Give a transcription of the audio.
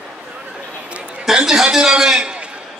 तेंचे खातीर आमी.